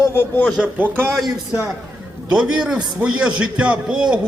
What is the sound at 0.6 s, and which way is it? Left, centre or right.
Speech, right.